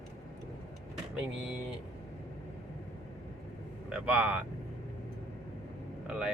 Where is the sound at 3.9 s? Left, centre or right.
Centre.